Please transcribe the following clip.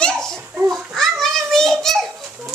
I want to read this.